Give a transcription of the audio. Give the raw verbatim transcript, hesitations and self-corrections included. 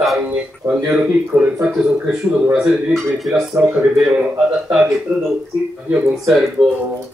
Anni. Quando io ero piccolo, infatti, sono cresciuto con una serie di libri in filastrocca che venivano adattati e tradotti. Io conservo.